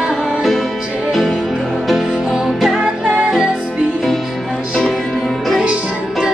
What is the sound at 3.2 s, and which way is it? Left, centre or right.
Music, centre.